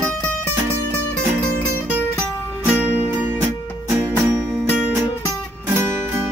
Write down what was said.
(no speech)